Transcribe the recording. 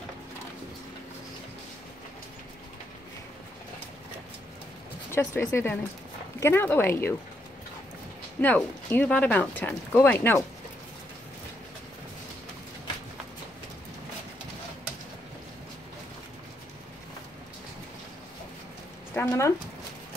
Chester, is it any? Get out of the way, you. No, you've had about 10. Go away, no. Stand the man.